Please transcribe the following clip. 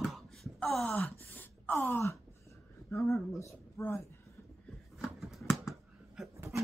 Ah! Ah! Not running with Sprite.